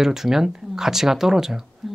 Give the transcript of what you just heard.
두면 가치가 떨어져요.